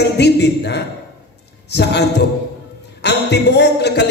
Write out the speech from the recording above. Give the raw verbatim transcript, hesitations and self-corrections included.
David na sa ato. Ang tibuok nga.